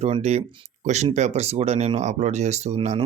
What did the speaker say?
Question papers కూడా నేను upload చేస్తూ ఉన్నాను.